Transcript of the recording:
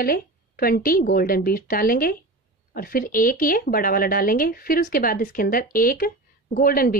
पहले 20 golden beads डालेंगे और फिर एक ये बड़ा वाला डालेंगे, फिर उसके बाद इसके अंदर एक गोल्डन बीड।